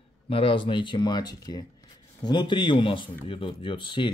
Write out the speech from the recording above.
на разные тематики. Внутри у нас идет серия.